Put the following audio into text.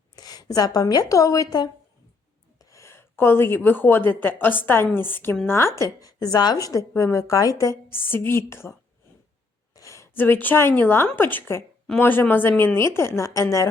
Запам'ятовуйте. Коли виходите останні з кімнати, завжди вимикайте світло. Звичайні лампочки можемо замінити на енергозберігаючі.